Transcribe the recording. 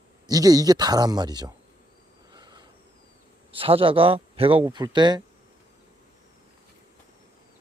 이게 다란 말이죠. 사자가 배가 고플 때.